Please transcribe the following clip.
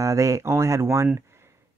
They only had one